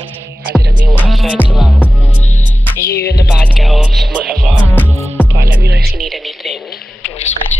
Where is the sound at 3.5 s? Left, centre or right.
Centre.